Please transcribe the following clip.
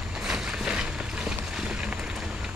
(no speech)